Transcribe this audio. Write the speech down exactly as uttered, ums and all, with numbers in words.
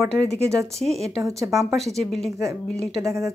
কোয়ার্টারের দিকে যাচ্ছি। এটা হচ্ছে বাম পাশে যে বিল্ডিংটা বিল্ডিংটা দেখা যাচ্ছে।